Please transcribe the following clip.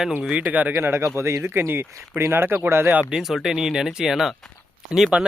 உங்கள் வீட்டுக்காருக்கு நடக்க போகுது. இதுக்கு நீ இப்படி நடக்கக்கூடாது அப்படின்னு சொல்லிட்டு நீ நினச்சியேன்னா நீ பண்ண.